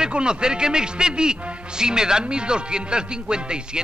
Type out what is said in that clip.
Reconocer que me excedí si me dan mis 257.